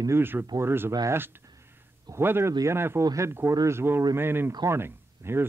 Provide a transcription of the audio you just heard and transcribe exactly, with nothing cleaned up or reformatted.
News reporters have asked whether the N F O headquarters will remain in Corning. Here's